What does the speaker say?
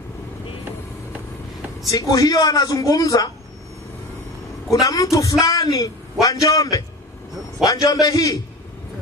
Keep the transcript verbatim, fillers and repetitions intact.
Siku hiyo anazungumza, kuna mtu fulani wa Njombe, wa Njombe hii.